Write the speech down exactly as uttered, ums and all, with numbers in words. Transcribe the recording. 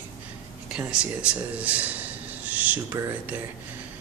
You kind of see it says super right there.